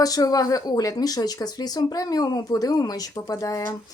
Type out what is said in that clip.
Вашої уваги огляд мішечка з флісом преміуму, подивимося, що попадає.